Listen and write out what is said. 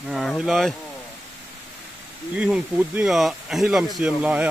Hi lai tui hung put dinga hi lam siem laia.